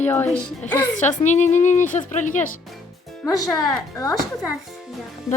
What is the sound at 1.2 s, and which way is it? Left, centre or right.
A woman's voice, left.